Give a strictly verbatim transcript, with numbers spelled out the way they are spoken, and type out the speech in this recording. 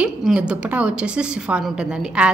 దుప్పటా వచ్చేసి షిఫాన్ ఉంటుందండి.